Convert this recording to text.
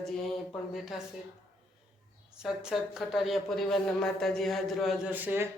અહીંયા પણ બેઠા છે. સાત સાત ખટારિયા પરિવારના માતાજી હાજરો હાજર છે.